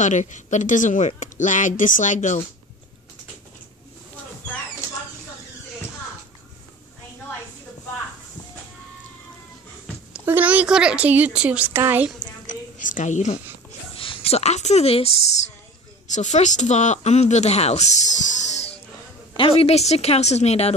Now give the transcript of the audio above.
Cutter, but it doesn't work. Lag, this lag though. We're gonna record it to YouTube, Sky. Sky, you don't. So after this, so first of all, I'm gonna build a house. Every basic house is made out of.